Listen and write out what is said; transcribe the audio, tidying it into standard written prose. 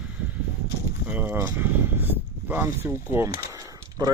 Стан цілком.